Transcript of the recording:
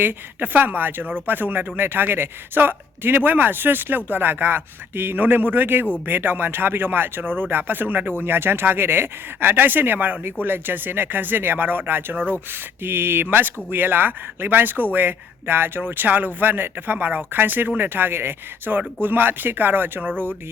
တစ်ဖက်မှာကျွန်တော်တို့ပတ်ထုံနတ်တိုနဲ့ထားခဲ့တယ်ဆိုတော့ဒီနေ့ပွဲမှာ switch လောက်သွားတာကဒီနိုနေမိုတွဲကေကိုဘဲတောင်ပံထားပြီးတော့မှကျွန်တော်တို့ဒါပတ်စလိုနတ်တိုကိုညာခြမ်းထားခဲ့တယ်အဲတိုက်စစ်နေရာမှာတော့နီကိုလက်ဂျက်ဆင်နဲ့ခံစစ်နေရာမှာတော့ဒါကျွန်တော်တို့ဒီမတ်ကူကူရဲလာလီဘိုင်းစကိုဝဲဒါကျွန်တော်တို့ချာလိုဗတ်နဲ့တစ်ဖက်မှာတော့ခိုင်ဆေးတို့နဲ့ထားခဲ့တယ်ဆိုတော့ကိုသမားအဖြစ်ကတော့ကျွန်တော်တို့ဒီ